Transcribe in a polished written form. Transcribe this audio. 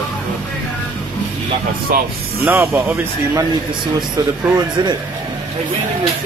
Like a sauce. No, but obviously man need the sauce to the prawns, innit? Hey, we ain't even.